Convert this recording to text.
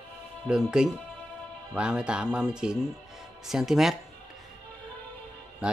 Đường kính 38 39 cm. Đấy.